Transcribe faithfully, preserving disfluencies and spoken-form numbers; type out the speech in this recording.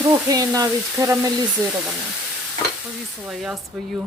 Трохи навіть карамелізироване. Повісила я свою.